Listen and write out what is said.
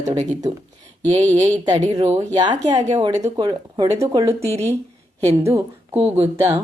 ತೊಡಗಿತು. ಏ ಏಯ್ ತಡೀರೋ, ಯಾಕೆ ಹಾಗೆ ಹೊಡೆದುಕೊಳ್ಳುತ್ತೀರಿ ಎಂದು ಕೂಗುತ್ತಾ.